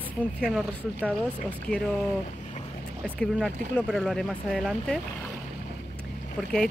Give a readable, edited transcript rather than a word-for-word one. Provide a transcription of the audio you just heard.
Funcionan los resultados, os quiero escribir un artículo, pero lo haré más adelante, porque hay